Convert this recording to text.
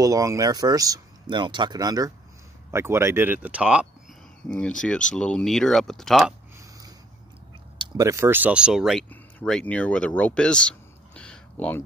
Along there first, then I'll tuck it under, like what I did at the top. You can see it's a little neater up at the top. But at first I'll sew right near where the rope is, along.